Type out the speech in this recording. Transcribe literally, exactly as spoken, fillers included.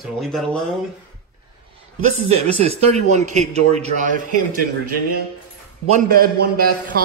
Gonna leave that alone. This is it. This is thirty-one Cape Dory Drive, Hampton, Virginia. One bed, one bath.